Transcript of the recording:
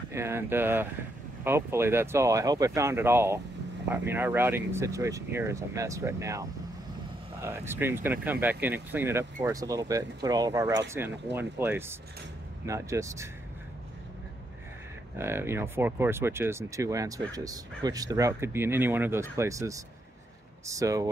And hopefully that's all. I hope I found it all. I mean, our routing situation here is a mess right now. Xtreme's going to come back in and clean it up for us a little bit and put all of our routes in one place, not just you know, 4 core switches and 2 WAN switches, which the route could be in any one of those places. So.